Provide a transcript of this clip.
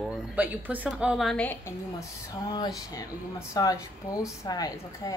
But you put some oil on it and you massage him. You massage both sides, okay?